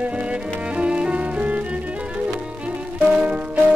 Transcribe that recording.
(no speech)